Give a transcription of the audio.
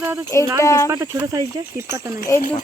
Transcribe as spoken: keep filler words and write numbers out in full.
এইটা ছোট সাইজের টিপ্পাটা নাই। এই।